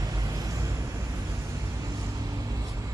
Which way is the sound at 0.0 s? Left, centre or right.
Right.